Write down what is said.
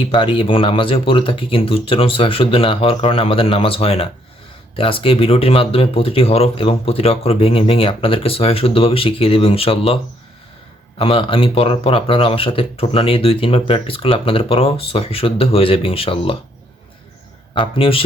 পারি এবং নামাজেও পড়ে থাকি, কিন্তু উচ্চারণ সহিশুদ্ধ না হওয়ার কারণে আমাদের নামাজ হয় না। তাই আজকে এই ভিডিওটির মাধ্যমে প্রতিটি হরফ এবং প্রতিটি অক্ষর ভেঙে ভেঙে আপনাদেরকে সহিশুদ্ধভাবে শিখিয়ে দেবো ইনশাআল্লাহ। আমি পড়ার পর আপনারা আমার সাথে ঠোঁট নিয়ে 2-3 বার প্র্যাকটিস করলে আপনাদের পরও সহিশুদ্ধ হয়ে যাবে ইনশাআল্লাহ। আপনিও।